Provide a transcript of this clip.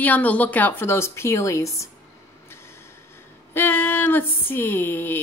Be on the lookout for those peelies. And let's see.